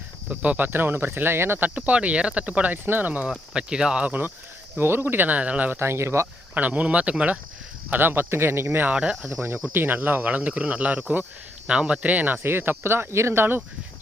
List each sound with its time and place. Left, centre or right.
0.3 s speech: right
1.7 s speech: right
3.2 s speech: centre
4.0 s speech: right
4.8 s speech: right
5.8 s speech: right
6.5 s speech: right
7.9 s speech: right
9.7 s speech: right
12.4 s speech: right